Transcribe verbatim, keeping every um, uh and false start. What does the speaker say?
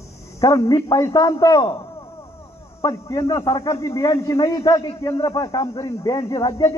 कारण मी पैसा आणतो, पण केंद्र सरकारची ब्याऐंशी नाही इथं की केंद्र काम करीन, ब्याऐंशी राज्याची.